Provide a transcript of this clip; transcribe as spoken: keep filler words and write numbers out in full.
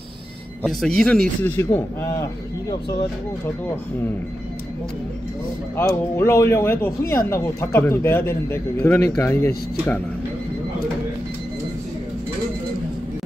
그래서 일은 있으시고. 아, 일이 없어가지고 저도 음. 아, 올라오려고 해도 흥이 안 나고 닭값도 그러니까. 내야 되는데 그게. 그러니까 이게 쉽지가 않아.